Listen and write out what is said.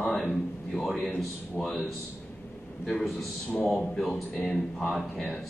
Time, the audience was, there was a small built-in podcast.